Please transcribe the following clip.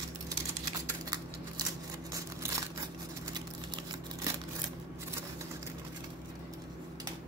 (no speech)